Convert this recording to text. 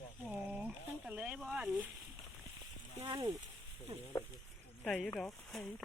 โอ้ เพิ่นก็เลยบ่อนนั่น ได้อยู่ดอกได้อยู่